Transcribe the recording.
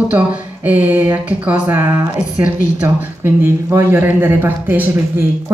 E a che cosa è servito, quindi voglio rendere partecipe di